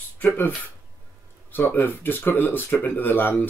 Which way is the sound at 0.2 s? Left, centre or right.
Left.